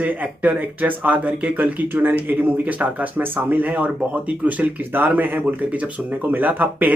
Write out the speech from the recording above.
Actor actress आ करके कल्कि 2980 movie के स्टार कास्ट में शामिल है और बहुत ही क्रूशियल किरदार में है बोल करके जब सुनने को मिला था।